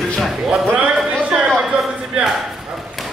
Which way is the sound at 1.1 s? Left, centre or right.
Centre.